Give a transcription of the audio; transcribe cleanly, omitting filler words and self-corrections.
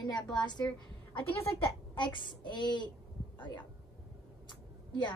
That blaster. I think it's like the X8. Oh yeah. Yeah.